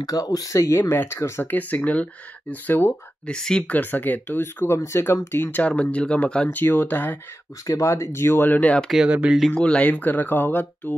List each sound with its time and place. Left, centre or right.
0.0 s speech: left
1.4 s speech: left
3.3 s speech: centre
3.6 s speech: left
4.7 s speech: left
5.3 s speech: left
5.6 s speech: left
6.5 s speech: left
7.6 s speech: left
9.1 s speech: right
9.5 s speech: centre; by 11.0 s left